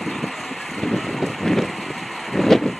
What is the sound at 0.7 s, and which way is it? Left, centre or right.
Vehicle, centre.